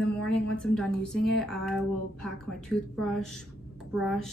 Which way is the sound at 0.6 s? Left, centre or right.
Centre.